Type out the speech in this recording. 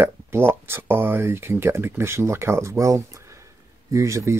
Get blocked, or you can get an ignition lockout as well. Usually